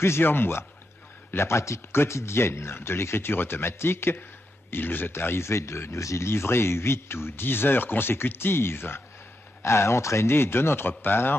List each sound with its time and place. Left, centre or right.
0.0 s speech: left
9.6 s speech: left